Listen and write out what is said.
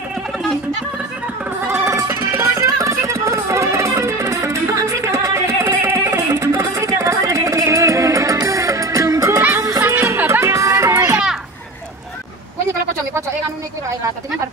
Kowe nyekel pojok-pojoke kanune kuwi lho, tadi kan.